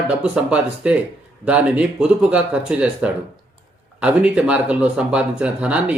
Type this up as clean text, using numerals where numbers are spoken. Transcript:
డబ్బు సంపాదిస్తే దానిని పొదుపుగా ఖర్చు చేస్తాడు. అవినీతి మార్గంలో సంపాదించిన ధనాన్ని